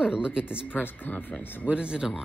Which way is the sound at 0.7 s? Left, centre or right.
Left.